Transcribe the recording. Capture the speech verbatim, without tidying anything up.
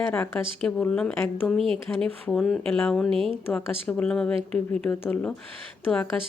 আর আকাশকে বললাম একদমই এখানে ফোন এলাও নেই, তো আকাশকে বললাম আবার একটু ভিডিও তুললো। তো আকাশ।